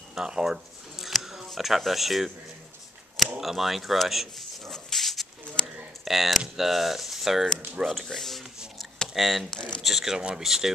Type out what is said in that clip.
Not hard. A Trap Dustshoot, a Mind Crush, and the third Royal Decree. And just because I want to be stupid.